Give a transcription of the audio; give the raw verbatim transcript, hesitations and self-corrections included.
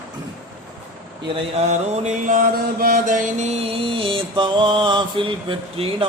இறை அருளில் அறுபதை நீ தவாஃபில் பெற்றிட.